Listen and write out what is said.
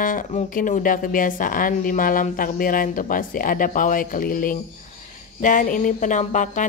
Mungkin udah kebiasaan di malam takbiran itu pasti ada pawai keliling. Dan ini penampakan.